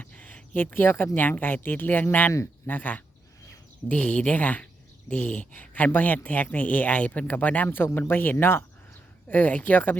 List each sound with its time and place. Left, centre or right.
0.0 s speech: left
9.3 s speech: left